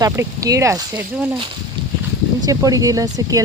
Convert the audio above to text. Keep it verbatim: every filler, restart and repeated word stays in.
આપણે કેળા છે, જો ને, નીચે પડી ગયેલા છે. કેળા.